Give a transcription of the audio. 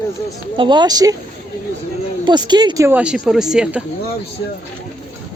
А ваші? По скільки ваші поросята?